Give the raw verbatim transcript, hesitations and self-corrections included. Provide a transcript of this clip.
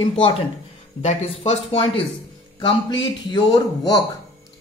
Important. That is, first point is complete your work.